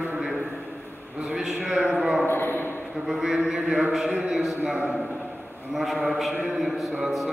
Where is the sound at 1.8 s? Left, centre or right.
Right.